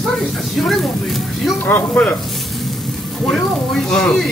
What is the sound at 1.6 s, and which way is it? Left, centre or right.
Speech, left.